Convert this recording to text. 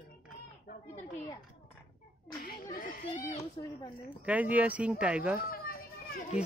Guys, we are seeing tiger.